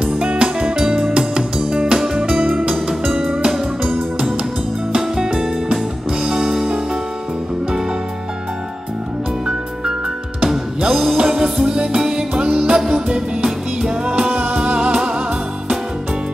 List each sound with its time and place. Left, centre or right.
0.1 s music: right
0.6 s music: right
2.7 s music: centre
4.2 s music: right
5.0 s music: centre
9.5 s music: centre